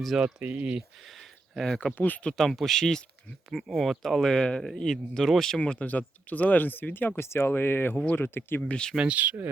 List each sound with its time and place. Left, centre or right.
0.4 s speech: right
1.5 s speech: centre
2.0 s speech: left
2.4 s speech: centre
5.5 s speech: left
7.2 s speech: left
8.6 s speech: centre
9.0 s speech: right